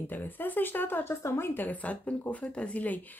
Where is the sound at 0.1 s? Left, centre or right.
Left.